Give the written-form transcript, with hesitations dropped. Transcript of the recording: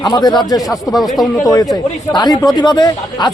আমাদের রাজ্যের স্বাস্থ্য ব্যবস্থা উন্নত হয়েছে। তারই প্রতিবাদে আজ।